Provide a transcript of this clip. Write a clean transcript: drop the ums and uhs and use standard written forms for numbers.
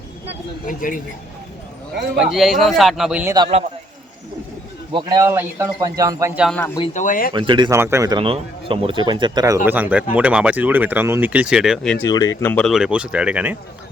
45 ना 60 ना बैल नाही आपला बोकड्यावाला इकानु 55 55 ना बैल तर वय. 45ला मागताय मित्रांनो, समोरचे 75,000 रुपये सांगतायत. मोठ्या मापाची जोडी मित्रांनो, निखिल शेड यांची जोडी एक नंबर जोडे पाहू शकता या ठिकाणी.